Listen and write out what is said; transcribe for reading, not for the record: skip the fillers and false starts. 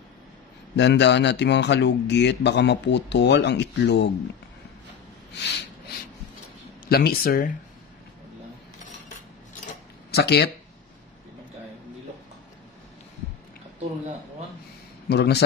Dandaan natin mga kalugit, baka maputol ang itlog. Lami, sir. Sakit? Murag na.